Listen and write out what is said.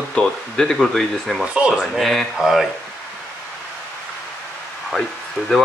っと出てくるといいですね、またそうですね。はい。はい、それでは。